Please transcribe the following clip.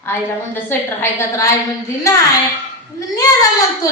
आईला म्हणलं स्वेटर आहे का? तर आई म्हणली नाही. म्हणलं, ने जा मग.